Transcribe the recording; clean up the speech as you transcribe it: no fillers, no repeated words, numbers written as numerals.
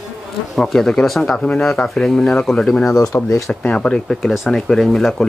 Okay, तो collection काफ़ी मिलेगा, काफ़ी रेंज मिलने वाला, क्वालिटी मिलेगा दोस्तों। आप देख सकते हैं यहाँ पर एक पे कलेक्शन एक पे रेंज मिला।